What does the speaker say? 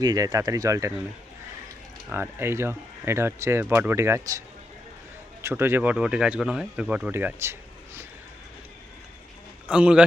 যায়, তাড়াতাড়ি জল টেনে নেয়। আর এই যে এটা হচ্ছে বটবটি গাছ, ছোটো যে বটবটি গাছগুলো হয় ওই বটবটি গাছ। আঙুর গাছ।